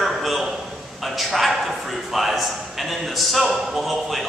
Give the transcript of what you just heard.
Will attract the fruit flies, and then the soap will hopefully